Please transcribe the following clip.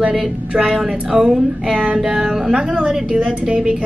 Let it dry on its own, and I'm not gonna let it do that today because